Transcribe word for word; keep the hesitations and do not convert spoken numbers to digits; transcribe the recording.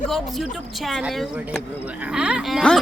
Gops YouTube channel.